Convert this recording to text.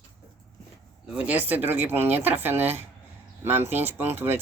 22 punkt nietrafiony. Mam 5 punktów.